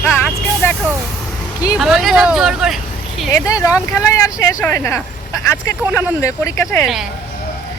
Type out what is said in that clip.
আজকেও দেখো কি বলবো, জোর করে এদের রং খেলাই আর শেষ হয় না। আজকে কোন আনন্দে পরীক্ষা শেষ? হ্যাঁ।